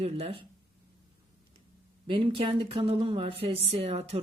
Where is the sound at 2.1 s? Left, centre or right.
Right.